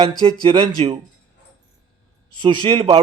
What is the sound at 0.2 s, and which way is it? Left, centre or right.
Speech, right.